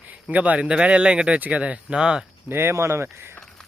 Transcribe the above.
இங்கே பாரு, இந்த வேலையெல்லாம் எங்கிட்ட வச்சுக்காத, நான் நேமானவன்.